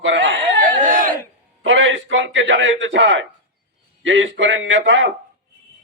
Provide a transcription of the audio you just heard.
করে না। তবে ইসকনকে জানিয়ে দিতে চাই যে ইসকনের নেতা।